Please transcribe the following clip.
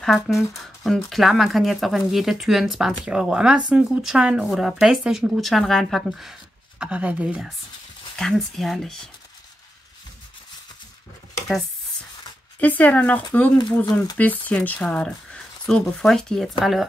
Packen. Und klar, man kann jetzt auch in jede Tür einen 20 Euro Amazon-Gutschein oder PlayStation-Gutschein reinpacken. Aber wer will das? Ganz ehrlich. Das ist ja dann noch irgendwo so ein bisschen schade. So, bevor ich die jetzt alle